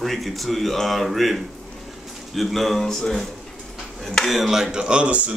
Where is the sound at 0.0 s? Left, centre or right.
Centre.